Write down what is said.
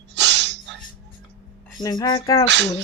1590